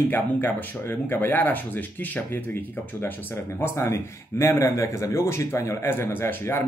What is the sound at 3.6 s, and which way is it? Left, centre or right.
A man's voice, left.